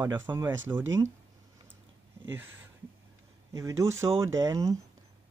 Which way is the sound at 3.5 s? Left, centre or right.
Centre.